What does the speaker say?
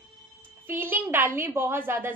Feeling डालनी बहुत ज़्यादा।